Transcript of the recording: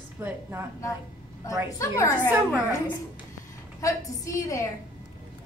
But not like right here, just somewhere around here. Hope to see you there.